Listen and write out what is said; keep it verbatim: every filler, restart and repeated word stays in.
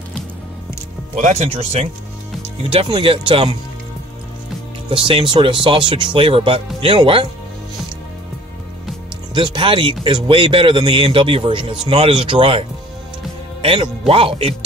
Well, that's interesting. You definitely get um, the same sort of sausage flavor, but you know what? This patty is way better than the A and W version. It's not as dry. And wow, it